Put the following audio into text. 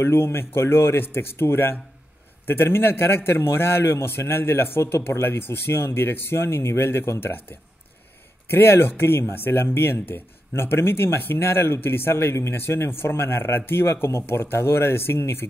Volúmenes, colores, textura. Determina el carácter moral o emocional de la foto por la difusión, dirección y nivel de contraste. Crea los climas, el ambiente. Nos permite imaginar al utilizar la iluminación en forma narrativa como portadora de significado.